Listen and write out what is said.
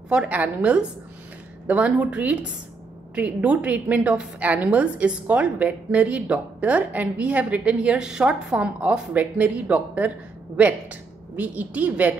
For animals, the one who do treatment of animals is called veterinary doctor, and we have written here short form of veterinary doctor, vet, V-E-T, vet.